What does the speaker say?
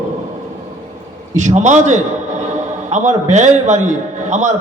এই সমাজে আমার ব্যয় বাড়িয়ে, আমার।